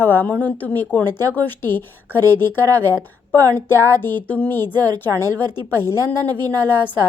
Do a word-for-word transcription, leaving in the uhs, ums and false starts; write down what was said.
म्हणून तुम्ही कोणत्या गोष्टी खरेदी कराव्यात. पण त्याआधी तुम्ही जर चॅनेलवरती पहिल्यांदा नवीन आला असाल.